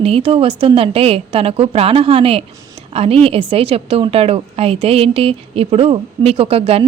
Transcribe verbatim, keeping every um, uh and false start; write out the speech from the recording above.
నీతో వస్తుందంటే తనకు ప్రాణహానే అని ఎస్ఐ చెప్తూ ఉంటాడు. అయితే ఏంటి, ఇప్పుడు మీకు ఒక గన్.